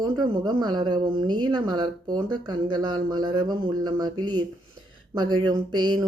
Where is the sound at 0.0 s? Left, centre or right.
Centre.